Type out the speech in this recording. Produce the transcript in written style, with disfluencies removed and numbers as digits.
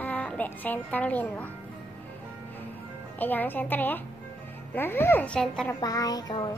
Senterin loh. Jangan center ya. Nah, center baik kau.